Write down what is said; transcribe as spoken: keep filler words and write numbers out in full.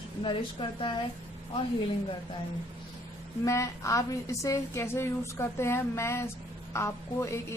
Nourish करता है और हीलिंग करता है। मैं आप इसे कैसे यूज़ करते हैं, मैं आपको एक।